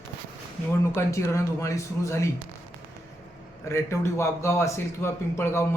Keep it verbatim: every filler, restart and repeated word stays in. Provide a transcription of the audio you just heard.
निवडणुकांची रणधुमाळी सुरू झाली. रेटवडी वाफगाव असेल किंवा पिंपळगाव.